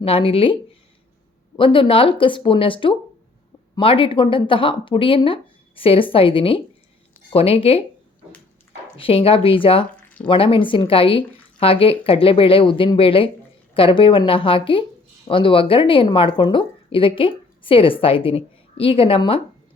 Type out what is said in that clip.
ನಾನಿಲ್ಲಿ ಒಂದು 4 ಸ್ಪೂನಷ್ಟು ಮಾಡಿಟ್ಕೊಂಡಂತಹ ಪುಡಿಯನ್ನು ಸೇರಿಸ್ತಾ ಇದ್ದೀನಿ. ಕೊನೆಗೆ ಶೇಂಗಾ ಬೀಜ, ಒಣಮೆಣಸಿನ್ಕಾಯಿ, ಹಾಗೆ ಕಡಲೆಬೇಳೆ, ಉದ್ದಿನಬೇಳೆ, ಕರಿಬೇವನ್ನು ಹಾಕಿ ಒಂದು ಒಗ್ಗರಣೆಯನ್ನು ಮಾಡಿಕೊಂಡು ಇದಕ್ಕೆ ಸೇರಿಸ್ತಾ ಇದ್ದೀನಿ. ಈಗ ನಮ್ಮ